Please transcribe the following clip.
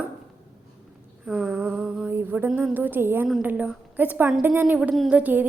ഇവിടുന്ന് എന്തോ ചെയ്യാനുണ്ടല്ലോ ഗൈസ്. പണ്ട് ഞാൻ ഇവിടുന്ന് എന്തോ ചെയ്ത്.